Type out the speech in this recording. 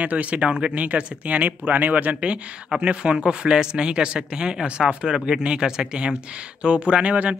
तो इसे डाउनग्रेड नहीं कर सकते हैं, यानी पुराने वर्जन पे अपने फ़ोन को फ्लैश नहीं कर सकते हैं, सॉफ्टवेयर अपग्रेड नहीं कर सकते हैं। तो पुराने वर्जन।